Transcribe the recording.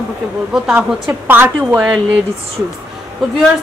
সম্পর্কে বলবো তা হচ্ছে party wear ladies shoes. তো ভিউয়ার্স,